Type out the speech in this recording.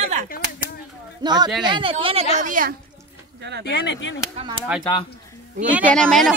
No, tiene todavía. Tiene. Ahí está. Y tiene menos.